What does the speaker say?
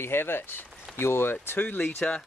You have it, your 2 litre